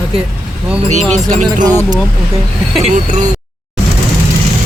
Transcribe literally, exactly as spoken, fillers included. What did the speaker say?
Okay, അപ്പോൾ നമുക്ക് Dream is coming വാസുണ്ണനെ കാണാൻ പോവാം. Okay. True true.